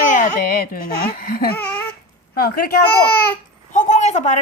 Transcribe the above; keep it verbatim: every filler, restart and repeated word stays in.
해야 돼, 도윤아. 어, 그렇게 하고 허공에서 발을.